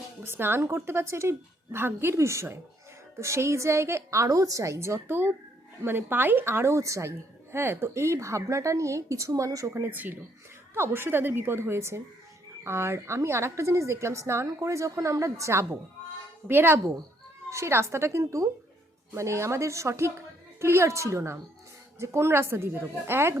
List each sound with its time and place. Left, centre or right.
0.2 s a woman's voice: right
7.5 s a woman's voice: right
9.9 s a woman's voice: right
16.5 s a woman's voice: right
17.5 s a woman's voice: right